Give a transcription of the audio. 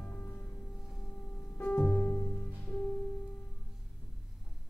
(no speech)